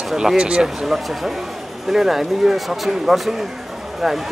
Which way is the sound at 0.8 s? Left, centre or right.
Centre.